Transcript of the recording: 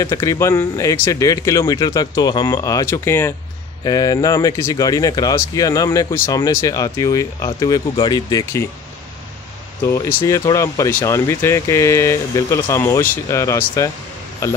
तकरीबन 1 से 1.5 किलोमीटर तक तो हम आ चुके हैं। ना हमें किसी गाड़ी ने क्रॉस किया, ना हमने कोई सामने से आते हुए कोई गाड़ी देखी, तो इसलिए थोड़ा हम परेशान भी थे कि बिल्कुल ख़ामोश रास्ता है। अल्लाह।